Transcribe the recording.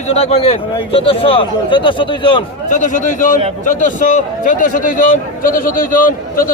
দুইজন এক ভাঙেন। 1400, 1400 দুইজন, 1400 দুইজন, 1400, 1400 দুইজন, 1400 দুইজন, 1400।